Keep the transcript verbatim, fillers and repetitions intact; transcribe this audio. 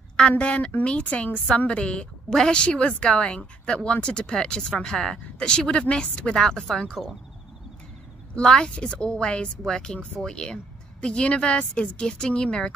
And then meeting somebody where she was going that wanted to purchase from her that she would have missed without the phone call. Life is always working for you. The universe is gifting you miracles.